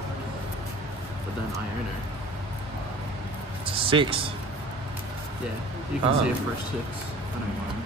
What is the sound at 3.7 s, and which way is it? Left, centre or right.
Speech, centre.